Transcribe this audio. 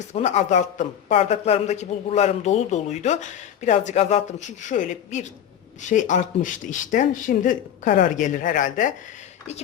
Kısmını azalttım. Bardaklarımdaki bulgurlarım dolu doluydu. Birazcık azalttım çünkü şöyle bir şey artmıştı işten. Şimdi karar gelir herhalde. İki